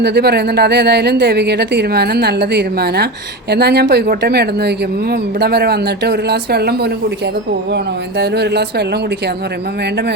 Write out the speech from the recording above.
അരുന്ധതി പറയുന്നുണ്ട്, അതേതായാലും ദേവികയുടെ തീരുമാനം നല്ല തീരുമാനമാണ്, എന്നാൽ ഞാൻ പോയിക്കോട്ടെ മേഡം എന്ന് ചോദിക്കുമ്പോൾ ഇവിടെ വരെ വന്നിട്ട് ഒരു ഗ്ലാസ് വെള്ളം പോലും കുടിക്കാതെ പോവുകയാണോ, എന്തായാലും ഒരു ഗ്ലാസ് വെള്ളം കുടിക്കാമെന്ന് പറയുമ്പോൾ വേണ്ട.